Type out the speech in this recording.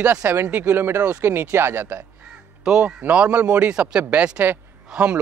सीधा 70 किलोमीटर उसके नीचे आ जाता है। तो नॉर्मल मोड ही सबसे बेस्ट है हम लोग।